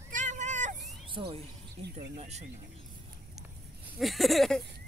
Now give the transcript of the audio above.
Soy international.